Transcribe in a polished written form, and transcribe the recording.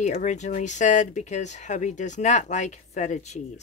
He originally said, because hubby does not like feta cheese.